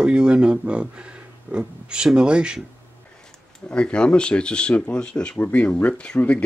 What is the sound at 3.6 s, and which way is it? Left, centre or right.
Speech, centre.